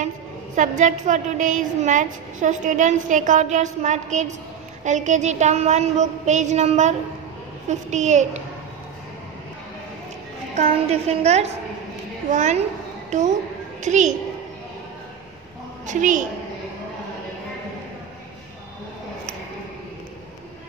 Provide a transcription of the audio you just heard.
Subject for today is maths. So students, take out your Smart Kids LKG term 1 book, page number 58. Count the fingers. 1, 2, 3. 3.